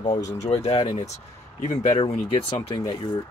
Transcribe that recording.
I've always enjoyed that, and it's even better when you get something that you're